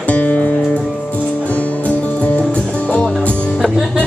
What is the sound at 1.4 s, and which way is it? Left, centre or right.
Music, left.